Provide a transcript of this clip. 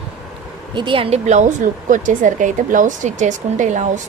ఇది అండి blouse look వచ్చేసరికి అయితే బ్లౌజ్ స్టిచ్ చేసుకుంటే ఇలా వస్తుంది.